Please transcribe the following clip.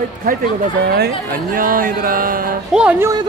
帰ってください. 안녕 얘들아. 안녕 얘들아.